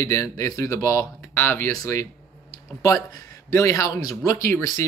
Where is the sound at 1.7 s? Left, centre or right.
Left.